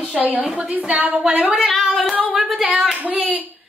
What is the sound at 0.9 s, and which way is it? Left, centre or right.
Speech, right.